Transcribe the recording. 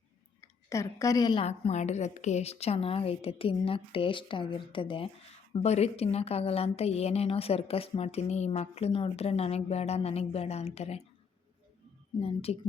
ತರಕಾರಿ ಎಲ್ಲ ಹಾಕಿ ಮಾಡಿರೋದಕ್ಕೆ ಎಷ್ಟು ಚೆನ್ನಾಗೈತೆ, ತಿನ್ನೋಕೆ ಟೇಸ್ಟಾಗಿರ್ತದೆ. ಬರೀ ತಿನ್ನೋಕ್ಕಾಗಲ್ಲ ಅಂತ ಏನೇನೋ ಸರ್ಕಸ್ ಮಾಡ್ತೀನಿ. ಈ ಮಕ್ಕಳು ನೋಡಿದ್ರೆ ನನಗೆ ಬೇಡ ನನಗೆ ಬೇಡ ಅಂತಾರೆ. ನನ್ನ ಚಿಕ್ಕ.